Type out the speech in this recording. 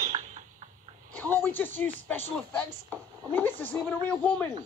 Can't we just use special effects? I mean, this isn't even a real woman.